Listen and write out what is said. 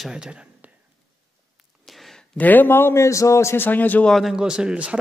되는데 내 마음에서 세상에 좋아하는 것을